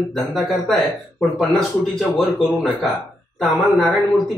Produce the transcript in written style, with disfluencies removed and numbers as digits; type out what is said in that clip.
धंदा करताय पण 50 कोटीच्या वर करू नका. तर आम्हाला नारायण मूर्ती.